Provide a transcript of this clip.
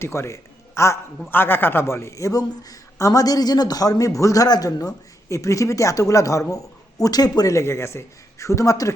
করে, আগা কাটা বলে। এবং আমাদের যেন ধর্মে ভুল ধরার জন্য এই পৃথিবীতে এতগুলা ধর্ম উঠে পড়ে লেগে গেছে শুধুমাত্র।